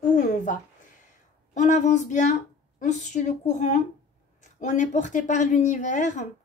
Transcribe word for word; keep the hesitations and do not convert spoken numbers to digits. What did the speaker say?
où on va. On avance bien, on suit le courant, on est porté par l'univers.